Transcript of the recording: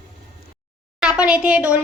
आपण येथे 2